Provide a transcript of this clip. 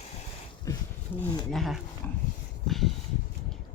นี่นะคะ